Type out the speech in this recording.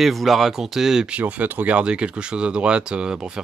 Vous la raconter et puis en fait regarder quelque chose à droite pour faire.